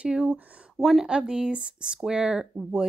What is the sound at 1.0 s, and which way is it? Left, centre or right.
Speech, centre.